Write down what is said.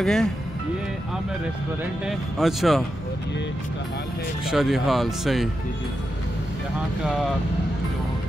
ये आमिर रेस्टोरेंट है। अच्छा। और ये इसका हाल है, शादी हाल, सही। जी। यहाँ का जो।